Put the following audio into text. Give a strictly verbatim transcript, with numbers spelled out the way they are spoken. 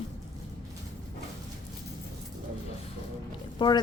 পরে।